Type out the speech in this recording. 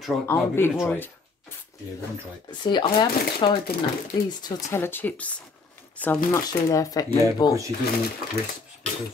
I'm a bit worried. Yeah, we're going to try it. See, I haven't tried these tortilla chips, so I'm not sure they affect me. Yeah, because she doesn't eat crisps. Because